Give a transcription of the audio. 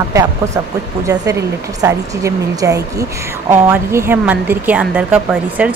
पे आपको सब कुछ पूजा से रिलेटेड सारी चीज़ें मिल जाएगी। और ये है मंदिर के अंदर का परिसर।